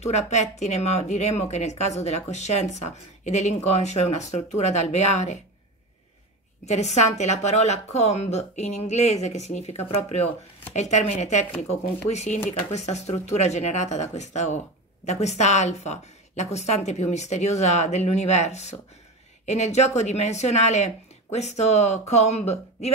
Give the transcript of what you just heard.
Struttura pettine, ma diremmo che nel caso della coscienza e dell'inconscio è una struttura d'alveare. Interessante la parola comb in inglese, che significa proprio, è il termine tecnico con cui si indica questa struttura generata da questa alfa, la costante più misteriosa dell'universo. E nel gioco dimensionale questo comb diventa